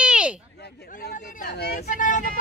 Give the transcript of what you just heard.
Yeah, get ready, Dallas.